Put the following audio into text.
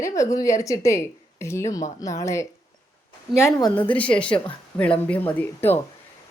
വൈകുമെന്ന് വിചാരിച്ചിട്ടേ. ഇല്ലുമ്മ, നാളെ ഞാൻ വന്നതിന് ശേഷം വിളമ്പിയാൽ മതി കേട്ടോ.